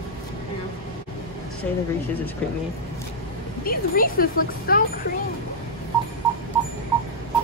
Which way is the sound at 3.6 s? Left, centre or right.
Left.